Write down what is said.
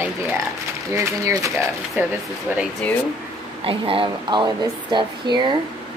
Idea years and years ago. So this is what I do. I have all of this stuff here.